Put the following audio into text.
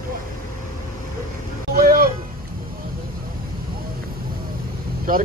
The way over. Try to